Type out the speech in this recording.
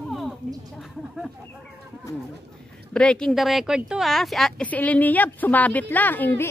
Breaking the record to ah. Si Elenia, sumabit lang. Hindi.